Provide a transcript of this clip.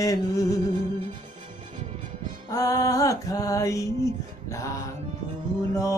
る赤いランプの。